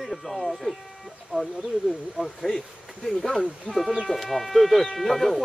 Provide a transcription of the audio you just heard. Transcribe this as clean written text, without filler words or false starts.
哦，对，哦，对对对，哦可以，对，你刚刚你走这边走哈。对对，你要不要过？